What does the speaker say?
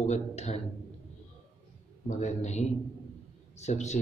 धन। मगर नहीं, सबसे।